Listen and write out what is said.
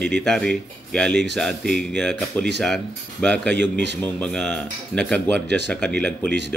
Military, galing sa ating kapulisan, baka yung mismong mga nakagwardya sa kanilang pulis.